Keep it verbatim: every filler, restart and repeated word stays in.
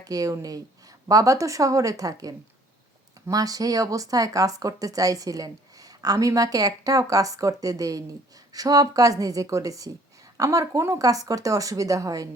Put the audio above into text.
কেউ নেই। বাবা তো শহরে থাকেন। মা সেই অবস্থায় কাজ করতে চাইছিলেন। আমি মাকে একটাও কাজ করতে দেইনি, সব কাজ নিজে করেছি। আমার কোনো কাজ করতে অসুবিধা হয়নি।